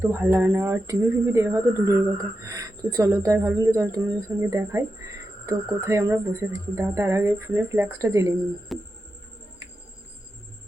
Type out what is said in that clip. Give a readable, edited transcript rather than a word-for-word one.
তো ভালো লাগে না, আর টিভি ফিভি দেখা তো দূরের কথা। তো চলো তাই ভাবলাম যে চলো তোমাদের সঙ্গে দেখাই তো কোথায় আমরা বসে থাকি। তার আগে ফোনের ফ্ল্যাক্সটা জেলে নিই।